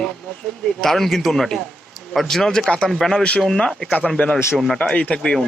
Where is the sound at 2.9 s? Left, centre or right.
Centre.